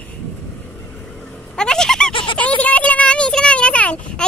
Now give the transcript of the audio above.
Wag mo siya. Sumisigaw na sila mami. Sila mami nasaan?